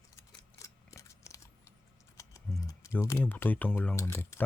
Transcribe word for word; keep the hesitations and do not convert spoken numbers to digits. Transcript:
음, 여기에 묻어있던 걸로 한 건데.